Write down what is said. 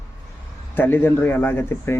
తల్లిదండ్రులు ఎలాగైతే ప్రేమ.